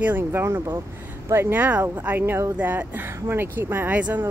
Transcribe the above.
Feeling vulnerable. But now I know that when I keep my eyes on the